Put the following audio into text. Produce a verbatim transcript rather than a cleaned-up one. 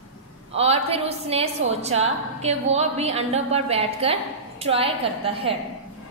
और फिर उसने सोचा कि वो भी अंडों पर बैठकर ट्राई करता है।